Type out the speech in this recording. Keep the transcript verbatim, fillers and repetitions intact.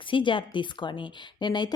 Mixie jar తీసుకొని నేనైతే.